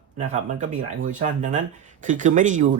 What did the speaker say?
นะครับ มันก็มีหลายเวอร์ชันดังนั้นคือไม่ได้อยู่